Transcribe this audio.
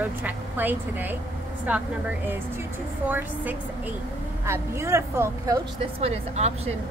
Roadtrek Play today. Stock number is 22468. A beautiful coach. This one is option